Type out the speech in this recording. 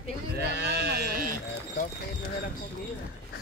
Toca irnos de la comida.